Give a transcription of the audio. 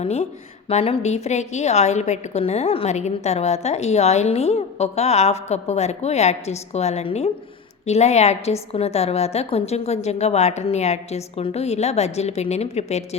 మనం డీప్ ఫ్రైకి ఆయిల్ పెట్టుకున్న మరిగిన తర్వాత ఈ ఆయిల్ని ఒక హాఫ్ కప్పు వరకు యాడ్ చేసుకోవాలండి. ఇలా యాడ్ చేసుకున్న తర్వాత కొంచెం కొంచెంగా వాటర్ని యాడ్ చేసుకుంటూ ఇలా బజ్జీల పిండిని ప్రిపేర్.